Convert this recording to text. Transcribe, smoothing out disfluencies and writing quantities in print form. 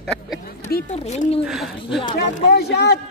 Dito rin yung Shot, boy, shot!